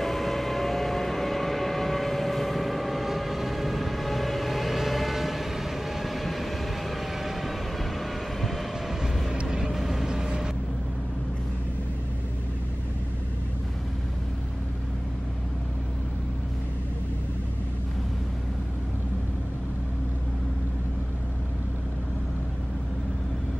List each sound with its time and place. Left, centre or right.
0.0 s civil defense siren: centre
8.0 s vehicle: centre